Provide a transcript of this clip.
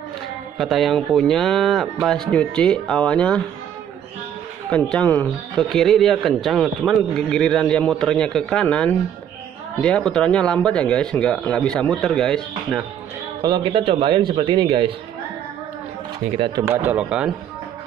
Kata yang punya pas nyuci awalnya kencang, ke kiri dia kencang, cuman giliran dia muternya ke kanan, dia putarannya lambat ya guys, nggak bisa muter guys. Nah, kalau kita cobain seperti ini guys, ini kita coba colokan.